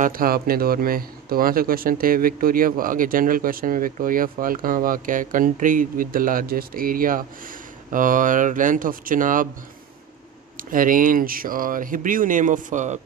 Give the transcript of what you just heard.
था अपने दौर में, तो वहाँ से क्वेश्चन थे। विक्टोरिया आगे जनरल क्वेश्चन में विक्टोरिया फॉल कहाँ वाक़ है, country with the largest area और length of Chenab range और Hebrew name of.